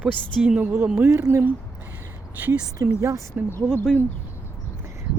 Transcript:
Постійно було мирним, чистим, ясним, голубим.